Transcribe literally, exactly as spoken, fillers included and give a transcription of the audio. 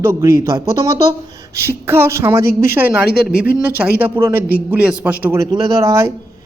উদ্যোগ গৃহীত হয়। প্রথমত, শিক্ষা ও সামাজিক বিষয়ে নারীদের বিভিন্ন চাহিদা পূরণের দিকগুলি স্পষ্ট করে তুলে ধরা হয়।